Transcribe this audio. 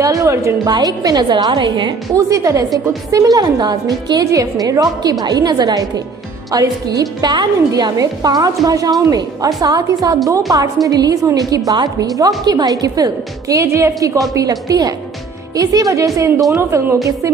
Allu Arjun bike पे नजर आ रहे हैं, उसी तरह से कुछ सिमिलर अंदाज में केजीएफ में रॉकी भाई नजर आए थे। और इसकी पैन इंडिया में 5 भाषाओं में और साथ ही साथ 2 पार्ट्स में रिलीज होने की बात भी रॉकी भाई की फिल्म केजीएफ की कॉपी लगती है। इसी वजह से इन दोनों फिल्मों के।